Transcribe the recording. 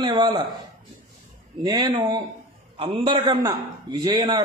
ఇవాళ నేను అందరికన్నా విజయనగరం.